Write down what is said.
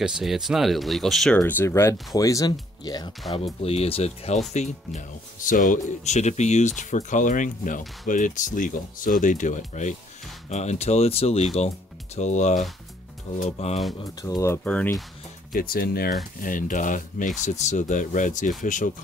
I say, it's not illegal. Sure, is it red poison? Yeah, probably. Is it healthy? No. So should it be used for coloring? No, but it's legal, so they do it, right? Until it's illegal, till Obama, till Bernie gets in there and makes it so that red's the official